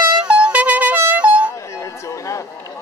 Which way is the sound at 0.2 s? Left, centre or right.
Centre.